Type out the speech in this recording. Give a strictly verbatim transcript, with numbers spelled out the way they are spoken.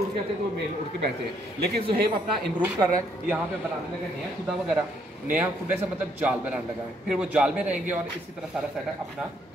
उड़ के आते हैं तो मेल उड़ के बैठते हैं। लेकिन जुहेब अपना इम्प्रूव कर रहा है, यहाँ पे बनाने लगा नया खुदा वगैरह, नया खुदे से मतलब जाल बनाने लगा है, फिर वो जाल में रहेंगे और इसी तरह सारा सेटअप अपना।